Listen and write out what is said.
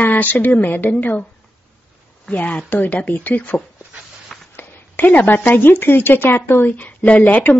Ta sẽ đưa mẹ đến đâu. Và tôi đã bị thuyết phục. Thế là bà ta viết thư cho cha tôi, lời lẽ trong.